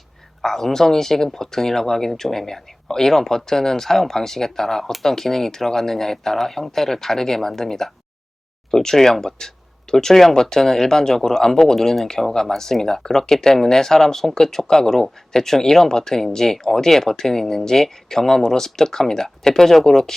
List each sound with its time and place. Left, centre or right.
0.4 s speech: centre